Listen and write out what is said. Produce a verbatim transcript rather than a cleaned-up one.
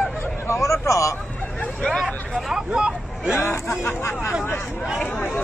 Ngono tok.